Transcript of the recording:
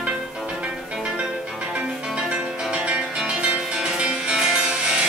(no speech)